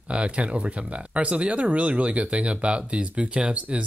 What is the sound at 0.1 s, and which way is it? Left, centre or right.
Speech, right.